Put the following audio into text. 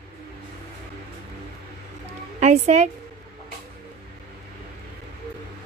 I said.